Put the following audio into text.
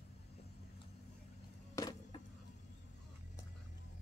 (no speech)